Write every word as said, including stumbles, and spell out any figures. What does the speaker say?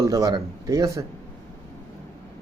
বলতে পারেন, ঠিক আছে।